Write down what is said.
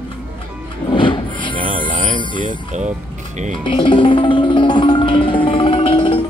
Now line it up, King.